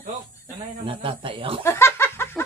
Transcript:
Natatay ako.